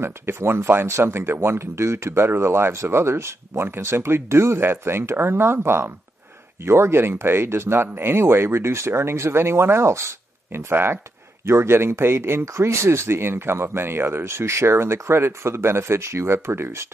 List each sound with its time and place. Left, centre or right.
0.0 s speech: right